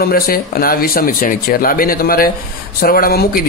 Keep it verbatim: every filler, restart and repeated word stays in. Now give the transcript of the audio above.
રહેશે અને આ વિષમિત શ્રેણિક છે, એટલે આ બેને તમારે સરવાળામાં મૂકી.